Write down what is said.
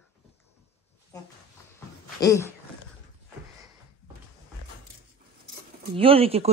Эй. Ежики.